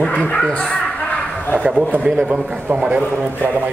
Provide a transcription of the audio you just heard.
Muito intenso. Acabou também levando o cartão amarelo por uma entrada mais.